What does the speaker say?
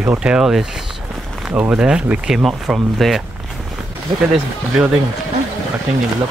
The hotel is over there. We came out from there. Look at this building. I think it looks